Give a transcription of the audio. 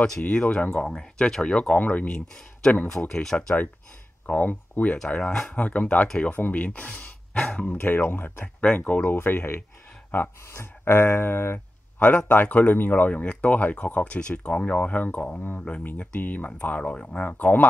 我遲啲都想講嘅，即係除咗講裡面，即係名副其實就係講姑爺仔啦。咁第一期個封面，吳奇隆係俾人告到飛起啊！係啦，但係佢裡面嘅內容亦都係確確切切講咗香港裡面一啲文化嘅內容啦。港漫。